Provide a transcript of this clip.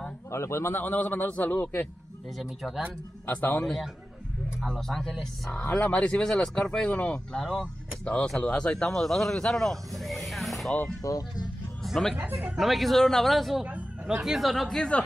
Ahora, ¿le puedes mandar? ¿Dónde vas a mandar un saludo o qué? Desde Michoacán. ¿Hasta dónde? A Los Ángeles. Ah, la madre, ¿sí ves el Scarface o no? Claro. Es todo, saludazo, ahí estamos. ¿Vas a regresar o no? Todo, todo. No me quiso dar un abrazo. No quiso, no quiso.